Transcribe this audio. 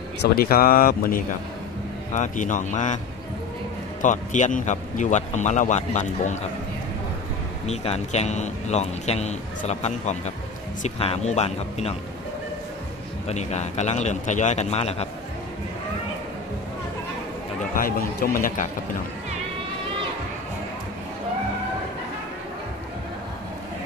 สวัสดีครับมื้อนี้ครับ พาพี่น้องมา ทอดเทียนครับอยู่วัดอมรวาสบ้านบงครับ มีการแข่งล่องแข่งสารพันพร้อมครับ15หมู่บ้านครับพี่น้อง ตอนนี้ก็กำลังเริ่มทยอยกันมาแล้วครับ เดี๋ยวพาไปเบิ่งชมบรรยากาศครับพี่น้อง